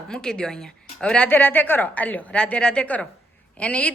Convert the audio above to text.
મૂકી દો અહીંયા. હવે રાધે રાધે કરો. આલ્યો, રાધે રાધે કરો. એને ઈ.